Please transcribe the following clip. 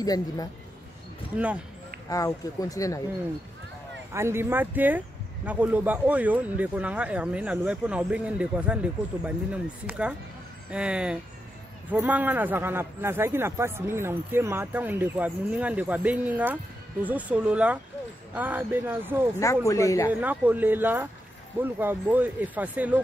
Andima? Non. Ah ok, continue na yo. Andima te. Nakoloba oyo ndeko na nga Hermine alobaki mpo na obenge ndeko, aza ndeko tobandi ne mosika. Vraiment nga nazalaki na mpasi mingi na motema ntango ndeko moninga ndeko abengi nga, tozosolola, ah, benazo. Nakolela. Nakolela, boluka bo effacer eloko.